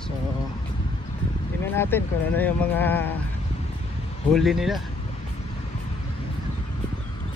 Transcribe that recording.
So, tingnan natin kung ano yung mga huli nila.